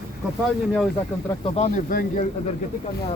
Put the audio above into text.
Kopalnie miały zakontraktowany węgiel, energetyka miała